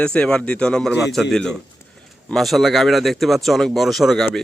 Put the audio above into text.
এবার দ্বিতীয় নম্বর বাচ্চা দিল। মাশাআল্লাহ, গাভীরা দেখতে পাচ্ছ অনেক বড় সড়ো গাভী।